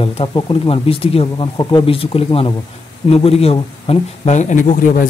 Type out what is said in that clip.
তাৰ পূৰক কোণ কিমান? 20 ডিগ্ৰী হ'ব, কাৰণ 70 আৰু 20 যোগ কৰিলে কিমান হ'ব? 90 ডিগ্ৰী হ'ব, হয়নে? বা এনেকৈও সুধিব পাৰে।